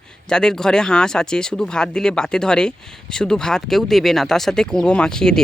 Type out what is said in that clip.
যাদের ঘরে হাঁস আছে, শুধু ভাত দিলে বাতে ধরে, শুধু ভাত কেউ দেবে না, তার সাথে কুঁড়ো মাখিয়ে দেবে।